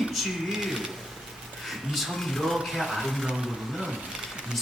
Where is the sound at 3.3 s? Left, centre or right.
Centre.